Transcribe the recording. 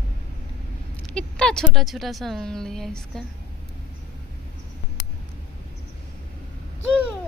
इतना छोटा छोटा सा उंगली है इसका।